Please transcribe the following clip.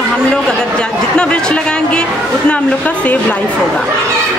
हम लोग अगर जितना वृक्ष लगाएंगे उतना हम लोग का सेव लाइफ होगा।